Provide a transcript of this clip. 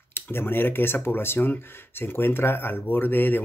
De manera que esa población se encuentra al borde de